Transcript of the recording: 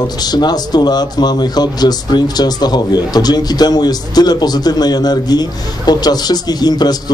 Od 13 lat mamy Hot Jazz Spring w Częstochowie. To dzięki temu jest tyle pozytywnej energii podczas wszystkich imprez, które